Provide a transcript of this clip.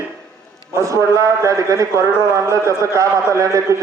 म्हसवडला त्या ठिकाणी कॉरिडॉर आणलं, त्याचं काम आता लँड.